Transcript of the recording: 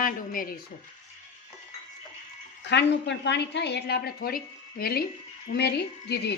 ખાંડ ઉમેરીશું. ખાંડનું પણ પાણી થાય એટલે આપણે થોડીક વહેલી ઉમેરી દીધી.